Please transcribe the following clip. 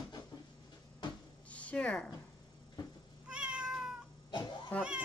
Sure. Oops.